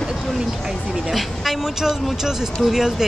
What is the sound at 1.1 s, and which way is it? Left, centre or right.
Speech, centre.